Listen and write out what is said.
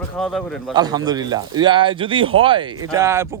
খাওয়া দাওয়া করেন। আলহামদুলিল্লাহ। যদি হয় এটা।